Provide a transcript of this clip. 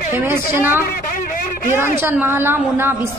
Himesh Jena, Niranjan Mahala, Muna.